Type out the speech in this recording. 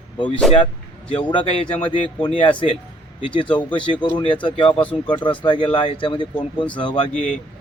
भविष्यात जेवढं काही याच्यामध्ये कोणी असेल याची चौकशी करून याचं केव्हापासून कट रचला गेला, याच्यामध्ये कोण कोण सहभागी आहे.